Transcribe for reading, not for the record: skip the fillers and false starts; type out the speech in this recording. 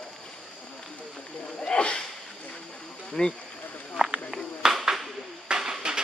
នេះ។